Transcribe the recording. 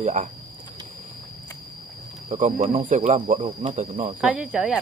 À. Cho con bún nông xe của làm bún hộp nó từ nó. Cái gì chơi.